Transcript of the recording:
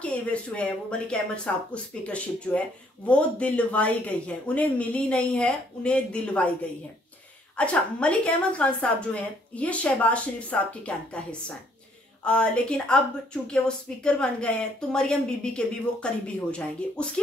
के एवज़ जो है वो मलिक अहमद साहब को स्पीकरशिप जो है वो दिलवाई गई है, उन्हें मिली नहीं है, उन्हें दिलवाई गई है। अच्छा, मलिक अहमद खान साहब जो हैं ये शहबाज शरीफ साहब के कैंप का हिस्सा है, लेकिन अब चूंकि वो स्पीकर बन गए हैं तो मरियम बीबी के भी वो करीबी हो जाएंगे। उसकी।